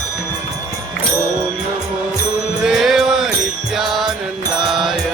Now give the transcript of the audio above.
ओम नमो Gurudev नित्यानंदाय.